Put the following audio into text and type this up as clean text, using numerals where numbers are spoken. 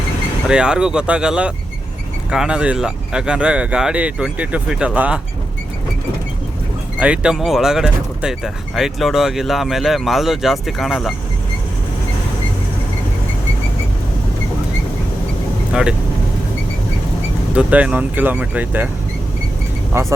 ಆದರೆ ಯಾರಿಗೂ ಗೊತ್ತಾಗಲ್ಲ, ಕಾಣೋದು ಇಲ್ಲ. ಯಾಕಂದರೆ ಗಾಡಿ 22 ಫೀಟ್ ಅಲ್ಲ, ಐಟಮು ಒಳಗಡೆನೆ ಕೂತೈತೆ, ಹೈಟ್ ಲೋಡು ಆಗಿಲ್ಲ. ಆಮೇಲೆ ಮಾಲು ಜಾಸ್ತಿ ಕಾಣಲ್ಲ ನೋಡಿ. ದುದ್ದ ಇನ್ನೊಂದು ಕಿಲೋಮೀಟ್ರ್ ಐತೆ. ಹಾಸನ.